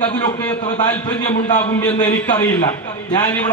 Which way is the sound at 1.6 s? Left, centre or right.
Centre.